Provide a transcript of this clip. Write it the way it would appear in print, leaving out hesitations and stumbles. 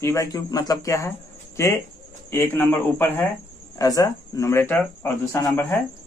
P by Q मतलब क्या है कि एक नंबर ऊपर है as a numerator और दूसरा नंबर है।